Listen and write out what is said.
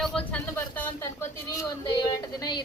ಚಂದ ಬರ್ತಾವಂತ ಅನ್ಕೋತೀನಿ. ಒಂದ್ 7-8 ದಿನ.